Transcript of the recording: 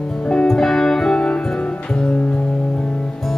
(no speech)